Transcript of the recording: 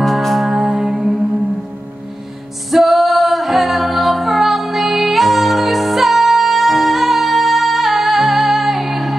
So hello from the other side.